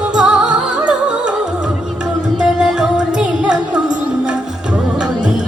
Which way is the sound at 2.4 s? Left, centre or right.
Centre.